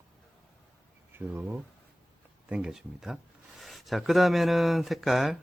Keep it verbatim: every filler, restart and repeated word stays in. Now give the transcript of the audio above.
쭉 당겨줍니다. 자, 그 다음에는 색깔.